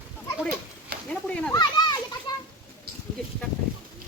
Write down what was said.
पुढे ये ना, पुढे ये ना. घे, टाक.